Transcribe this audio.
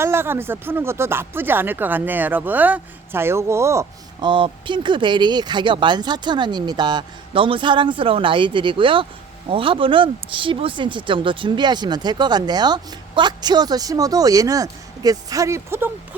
잘라가면서 푸는 것도 나쁘지 않을 것 같네요, 여러분. 자, 요거 핑크베리 가격 14,000원입니다. 너무 사랑스러운 아이들이고요. 화분은 15cm 정도 준비하시면 될 것 같네요. 꽉 채워서 심어도 얘는 이렇게 살이 포동포동.